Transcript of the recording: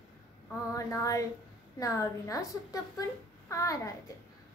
ஆனால் நாவினால் சுட்ட புண் ஆறாது.